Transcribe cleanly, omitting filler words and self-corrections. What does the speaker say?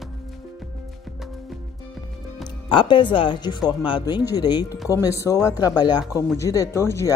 Apesar de formado em Direito, começou a trabalhar como diretor de